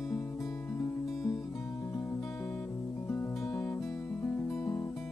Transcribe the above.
(no speech)